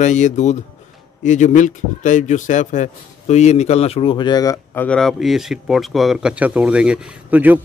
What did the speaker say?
ये दूध, ये जो मिल्क टाइप जो सैफ है तो ये निकलना शुरू हो जाएगा। अगर आप ये सीड पॉट्स को अगर कच्चा तोड़ देंगे तो जो।